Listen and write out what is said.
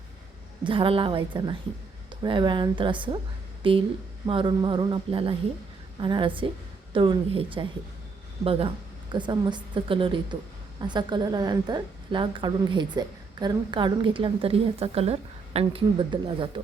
झारा लावायचा नाही. थोड्या वेळानंतर असं तेल मारून मारून आपल्याला हे अनारसे तळून घ्यायचे आहे. बघा कसा मस्त कलर येतो. असा कलर आल्यानंतर ह्याला काढून घ्यायचं आहे, कारण काढून घेतल्यानंतर ह्याचा कलर आणखीन बदलला जातो.